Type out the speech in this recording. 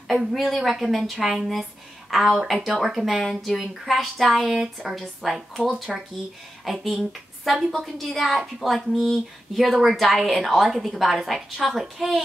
I really recommend trying this out. I don't recommend doing crash diets or just like cold turkey. I think some people can do that. People like me, you hear the word diet and all I can think about is like chocolate cake.